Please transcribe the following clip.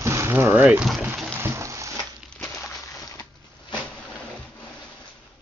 All right.